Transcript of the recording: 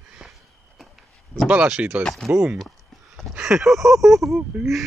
Zbalašītos. Bum!